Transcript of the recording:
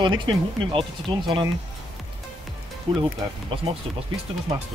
Aber nichts mit dem Hupen im Auto zu tun, sondern Hula-Hoop-Reifen. Was machst du? Was bist du? Was machst du?